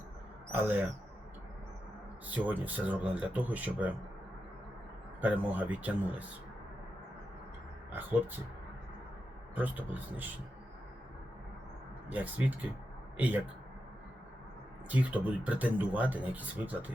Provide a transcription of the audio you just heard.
Але сьогодні все зроблено для того, щоб перемога відтягнулась. А хлопці просто були знищені. Як свідки і як ті, хто будуть претендувати на якісь виплати.